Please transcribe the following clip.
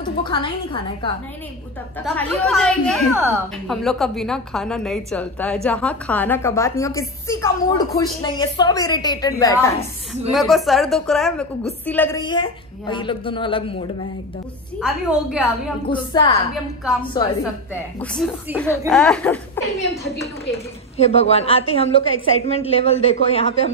तुमको खाना ही नहीं खाना है का? नहीं, तब तक खाली हो जाएंगे। हम लोग का बिना खाना नहीं चलता है। जहाँ खाना का बात नहीं हो, किसी का मूड खुश नहीं है, सब इरिटेटेड बैठा है। मेरे को सर दुख रहा है, मेरे को गुस्सी लग रही है, और ये लोग दोनों अलग मूड में है एकदम। अभी हो गया, अभी हम गुस्सा, अभी हम काम कर सकते हैं। गुस्सा हो गया। हे भगवान, आते ही हम लोग का एक्साइटमेंट लेवल देखो यहाँ पे। हम।